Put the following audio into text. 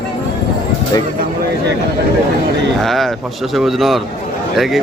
হ্যাঁ, ফর্সা সবুজ নর। একই।